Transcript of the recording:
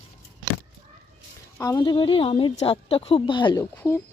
আমাদের বাড়ির আমের জাতটা খুব ভালো, খুব।